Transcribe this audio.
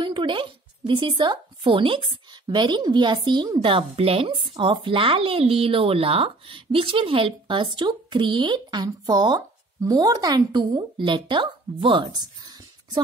Today, this is a phonics wherein we are seeing the blends of la, le, li, lo, la, which will help us to create and form more than two letter words. So